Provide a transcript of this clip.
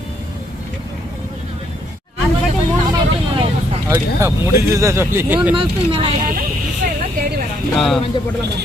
அப்படியா? முடிஞ்சுதா சொல்லி. 3 மாதத்துக்கு மேலே. ஆ.